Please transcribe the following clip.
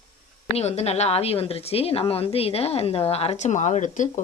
தண்ணி வந்து நல்லா ஆவி வந்துருச்சு. நம்ம வந்து இதை இந்த அரைச்ச மாவு எடுத்து.